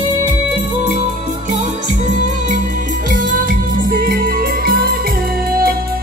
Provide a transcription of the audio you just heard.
Ước gì được.